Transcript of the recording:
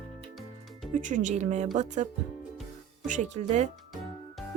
Üçüncü ilmeğe batıp bu şekilde.